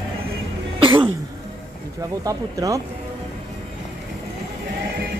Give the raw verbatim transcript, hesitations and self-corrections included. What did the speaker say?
A gente vai voltar pro trampo.